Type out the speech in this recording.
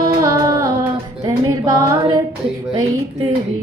கர்த்தர்மேல் பாரத்தை வைத்து.